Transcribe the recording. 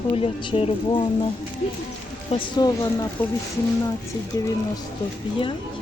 Цибуля червона, фасована по 18,95.